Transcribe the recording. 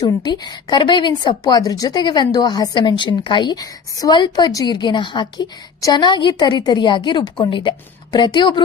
ಶುಂಠಿ, ಕರಿಬೇವಿನ ಸೊಪ್ಪು, ಅದ್ರ ಜೊತೆಗೆ ಒಂದು ಹಸಿಮೆಣಸಿನಕಾಯಿ, ಸ್ವಲ್ಪ ಜೀರಿಗೆನ ಹಾಕಿ ಚೆನ್ನಾಗಿ ತರಿ ತರಿಯಾಗಿ ರುಬ್ಕೊಂಡಿದ್ದೆ. ಪ್ರತಿಯೊಬ್ರು.